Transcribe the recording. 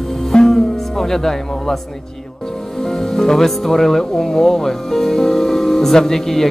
Споглядаємо власне тіло. Ви створили умови, завдяки